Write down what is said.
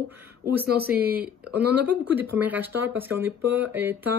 Ou sinon, c'est. On n'en a pas beaucoup des premiers acheteurs parce qu'on n'est pas tant.